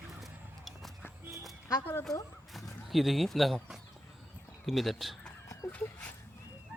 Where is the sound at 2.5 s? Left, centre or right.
Centre.